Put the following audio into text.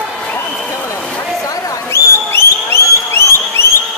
Evan's killing it.